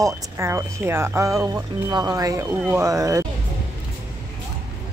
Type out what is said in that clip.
Hot out here. Oh my word.